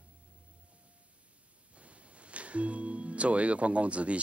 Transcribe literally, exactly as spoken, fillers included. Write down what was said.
作为一个矿工子弟。